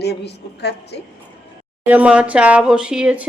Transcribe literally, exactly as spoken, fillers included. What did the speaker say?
Biscuit খাচ্ছি। মা চা বসিয়েছে।